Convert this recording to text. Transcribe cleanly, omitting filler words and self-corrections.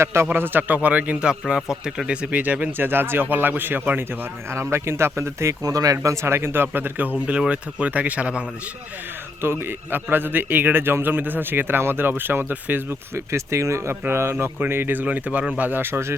চারটা অফার আছে, চারটা অফারে কিন্তু আপনারা প্রত্যেকটা ড্রেসে পেয়ে যাবেন। যার যে অফার লাগবে সেই অফার নিতে পারবেন। আর আমরা কিন্তু আপনাদের থেকে কোনো ধরনের অ্যাডভান্স ছাড়া কিন্তু আপনাদেরকে হোম ডেলিভারি করে থাকি সারা বাংলাদেশে। তো আপনারা যদি এই গ্রেডে জমজম নিতে চান, সেক্ষেত্রে আমাদের অবশ্যই আমাদের ফেসবুক পেজ থেকে আপনারা নক করে নিয়ে এই ড্রেসগুলো নিতে পারবেন, বা যারা সরাসরি।